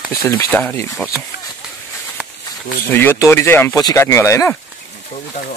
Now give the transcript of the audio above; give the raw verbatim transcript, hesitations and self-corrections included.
त्यसैले बिस्तारै हिँड्नुपर्छ। यो तोरी चाहिँ हामी पछि काट्ने होला होइन?